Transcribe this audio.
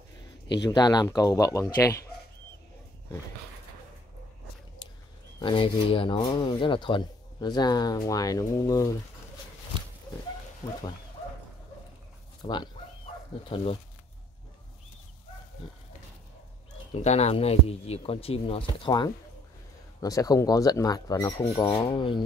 Thì chúng ta làm cầu bậu bằng tre. Cái này thì nó rất là thuần, nó ra ngoài nó ngu ngơ này. Rất thuần các bạn, rất thuần luôn. Chúng ta làm này thì con chim nó sẽ thoáng, nó sẽ không có giận mạt và nó không có.